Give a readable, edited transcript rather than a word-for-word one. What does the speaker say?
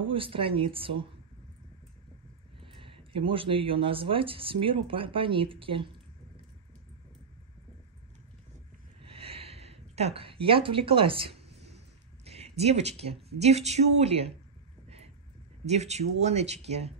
Новую страницу. И можно ее назвать «С миру по нитке». Так, я отвлеклась. Девочки, девчули, девчоночки.